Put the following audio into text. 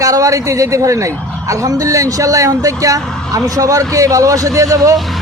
কারো বাড়িতে যেতে পারি নাই। আলহামদুলিল্লাহ, ইনশাল্লাহ এখন থেকে আমি সবারকে ভালোবাসা দিয়ে যাব।